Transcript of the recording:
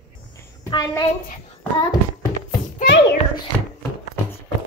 I meant upstairs.